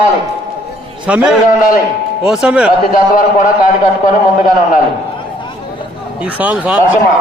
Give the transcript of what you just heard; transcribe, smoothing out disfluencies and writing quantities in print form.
సమయ ఉండాలి. ఓ సమయ. ప్రతి జత వరకు కూడా కాడి కట్టుకొని ముందుగానే ఉండాలి. ఈ సామ్. నరసింహ.